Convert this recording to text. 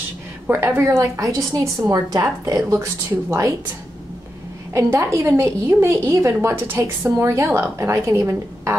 Wherever you're like, I just need some more depth, it looks too light. And that even you may even want to take some more yellow, and I can even add